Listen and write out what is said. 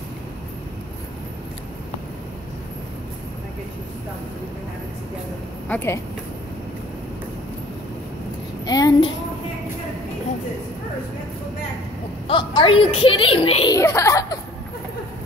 I get your stuff so we can have it together. Okay. And Oh, heck, we gotta pay for this first. We have to go back. Oh, are you kidding me?